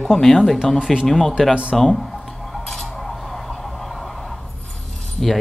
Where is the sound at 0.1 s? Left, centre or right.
Centre.